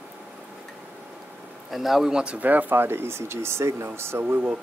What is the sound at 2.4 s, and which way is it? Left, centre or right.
Speech, right.